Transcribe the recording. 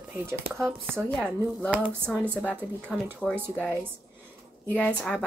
Page of Cups. So yeah, new love. Someone is about to be coming towards you guys. You guys are about